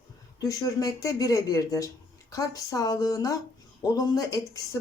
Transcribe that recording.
Düşürmekte birebirdir. Kalp sağlığına olumlu etkisi.